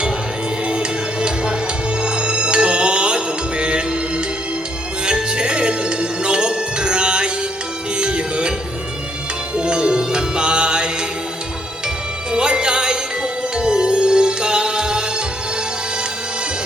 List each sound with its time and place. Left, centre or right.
0.7 s music: right
5.0 s music: right
9.6 s music: right
12.3 s music: right